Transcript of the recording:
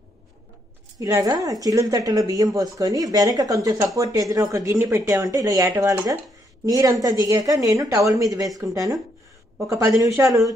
ఇలాగా చిల్లుల తట్టలో బియ్యం పోసుకొని వెనక కొంచెం సపోర్ట్ ఏదైనా ఒక గిన్నె పెట్టామంటే ఇలా ఏటవాలుగా నీరంతా దిగాక నేను టవల్ మీద వేసుకుంటాను. ఒక 10 నిమిషాలు.